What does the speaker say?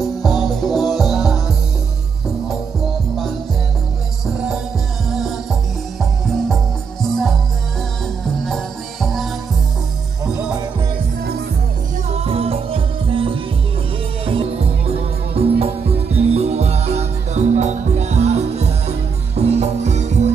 Apa lali, apa pancen wis ra ngerti satenane aku. Monggo Pak RT.